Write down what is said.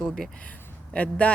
Ютубі.